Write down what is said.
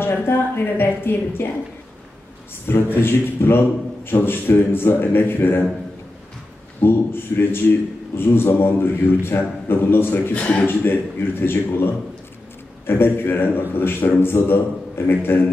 Bajarda rêvebertiyê bike. Stratejik plan çalıştayımıza emek veren, bu süreci uzun zamandır yürüten ve bundan sonraki süreci de yürütecek olan emek veren arkadaşlarımıza da emeklerinden.